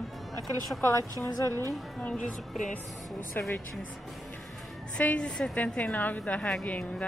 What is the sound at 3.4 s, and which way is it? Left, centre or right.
Speech, left.